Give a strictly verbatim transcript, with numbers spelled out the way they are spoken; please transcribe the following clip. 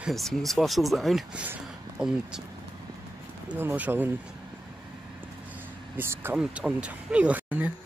Es muss Wasser sein. Und ja, mal schauen, wie es kommt. Und ja.